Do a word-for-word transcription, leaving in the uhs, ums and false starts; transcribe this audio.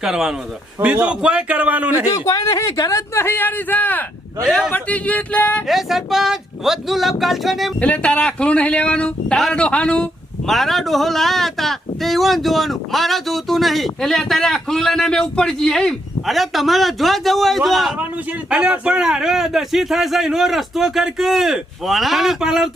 કરવાનો છે, બીજું કોઈ કરવાનું નહીં. બીજું કોઈ નહીં, ઘર જ નહીં યાર છે. એ પટી ગયું એટલે. એ સરપંચ, વધનું લપ ગાલશો ને. એટલે તારા આખલું નહીં લેવાનું, તારા ડોહાનું. મારા ડોહો લાયા હતા તે ઈવન જોવાનું, મારા જોતું નહીં. એટલે અત્યારે આખલું લઈને અમે ઉપર જઈએ એમ. અરે તમારે જો જવું હોય જો. હાલવાનું છે. અરે પણ અરે દશી થાય છે એનો રસ્તો કર કે. ભણા. તને પાલવ.